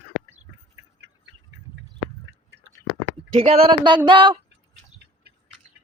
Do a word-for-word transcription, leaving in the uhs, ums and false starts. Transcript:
ঠিকাদারক ডাক দাও।